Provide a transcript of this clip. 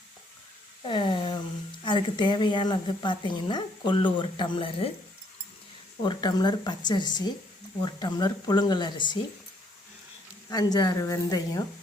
அதுக்கு தேவையானது பார்த்திங்கன்னா கொள்ளு ஒரு டம்ளரு, ஒரு டம்ளர் பச்சரிசி, ஒரு டம்ளர் புழுங்கல் அரிசி, 5-6 வெந்தயம்.